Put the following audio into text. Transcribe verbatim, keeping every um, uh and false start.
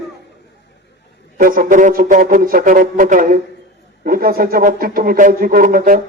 त्या संदर्भात सुद्धा आपण सकारात्मक आहे. विकासाच्या बाबतीत तुम्ही काळजी करू नका.